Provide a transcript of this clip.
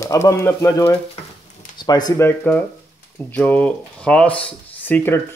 अब हमने अपना जो है स्पाइसी बैग का जो ख़ास सीक्रेट।